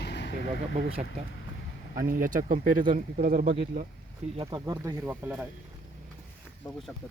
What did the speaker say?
हे बघा, बघू शकता. आणि याच्या कंपॅरिझन इकडं जर बघितलं की याचा गर्द हिरवा कलर आहे, बघू शकता.